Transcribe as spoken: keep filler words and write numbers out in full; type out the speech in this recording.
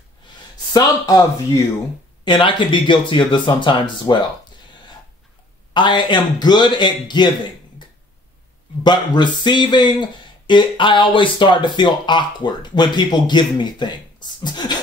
Some of you, and I can be guilty of this sometimes as well, I am good at giving, but receiving, it, I always start to feel awkward when people give me things.